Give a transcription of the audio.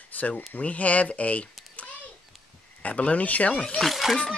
So we have a abalone shell, a heat-proof.